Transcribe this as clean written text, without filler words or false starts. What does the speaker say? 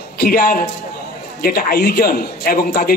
ক্রীড়ার যেটা আয়োজন এবং তাদের।